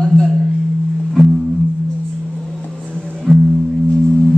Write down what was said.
Lot better.